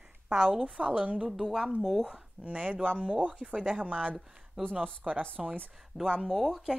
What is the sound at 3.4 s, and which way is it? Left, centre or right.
Speech, centre.